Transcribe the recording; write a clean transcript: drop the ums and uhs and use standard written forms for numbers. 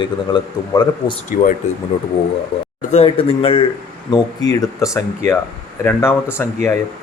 നിങ്ങളെത്തും. വളരെ പോസിറ്റീവായിട്ട് മുന്നോട്ട് പോവുക. അടുത്തതായിട്ട് നിങ്ങൾ നോക്കിയെടുത്ത സംഖ്യ രണ്ടാമത്തെ സംഖ്യയായ.